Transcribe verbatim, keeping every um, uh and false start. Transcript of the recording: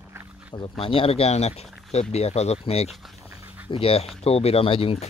Azok már nyergelnek, többiek azok még ugye Tóbira megyünk.